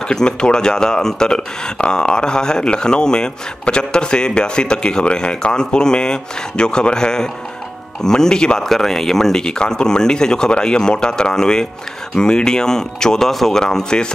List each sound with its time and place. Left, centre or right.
0.1 s speech: centre